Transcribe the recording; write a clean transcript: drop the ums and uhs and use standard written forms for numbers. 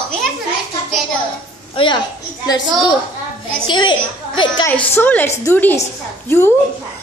We have to live together. Oh yeah, let's go. Okay, wait, wait guys. So let's do this. You.